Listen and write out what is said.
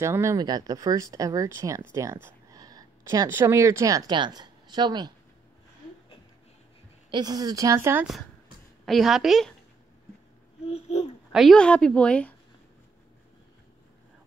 Gentlemen, we got the first ever Chance dance. Chance, show me your Chance dance. Show me. Is this a Chance dance? Are you happy? Are you a happy boy?